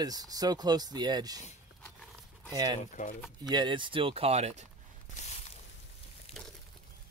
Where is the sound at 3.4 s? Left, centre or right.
Centre.